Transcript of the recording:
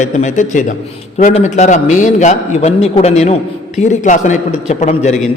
ప్రయత్నం అయితే చేద్దాం. చూడండి మిత్రులారా, మెయిన్గా ఇవన్నీ కూడా నేను థియరీ క్లాస్ అనేటువంటిది చెప్పడం జరిగింది.